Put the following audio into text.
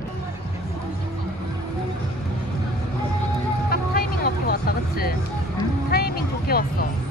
딱 타이밍 맞게 왔다, 그치? 응? 타이밍 좋게 왔어.